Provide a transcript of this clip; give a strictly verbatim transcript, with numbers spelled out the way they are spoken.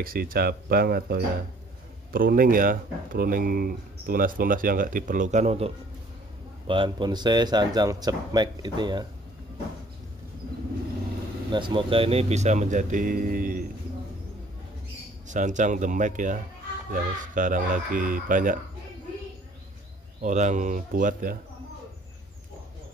Seleksi cabang atau ya pruning ya, pruning tunas-tunas yang nggak diperlukan untuk bahan bonsai sancang cepmek itu ya. Nah, semoga ini bisa menjadi sancang demek ya, yang sekarang lagi banyak orang buat ya.